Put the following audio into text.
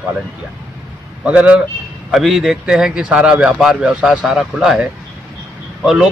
पालन किया। मगर अभी देखते हैं कि सारा व्यापार व्यवसाय सारा खुला है और लोग।